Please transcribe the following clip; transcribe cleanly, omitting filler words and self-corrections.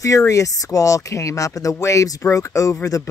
Furious squall came up and the waves broke over the